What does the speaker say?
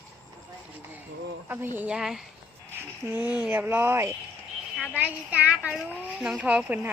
เอาไปให้ยาย นี่เรียบร้อย สบายดีจ้าป้าลุง น้องทองเพิ่น